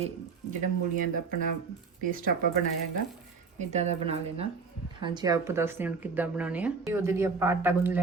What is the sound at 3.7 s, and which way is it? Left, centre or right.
Speech, centre.